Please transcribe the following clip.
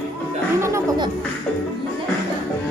Ini mana apa, Kak?